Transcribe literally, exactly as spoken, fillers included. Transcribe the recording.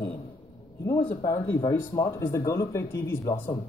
You know who's apparently very smart is the girl who played T V's Blossom.